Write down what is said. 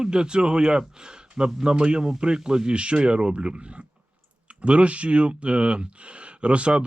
Для цього я на моєму прикладі, що я роблю? Вирощую розсаду.